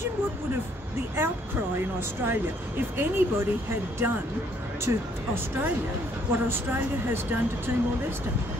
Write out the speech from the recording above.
What would have the outcry in Australia if anybody had done to Australia what Australia has done to Timor-Leste?